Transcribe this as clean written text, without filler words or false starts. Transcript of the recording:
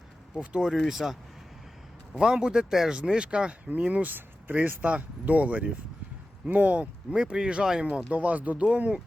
Повторююся, вам буде теж знижка мінус 300 доларів. Но ми приїжджаємо до вас додому.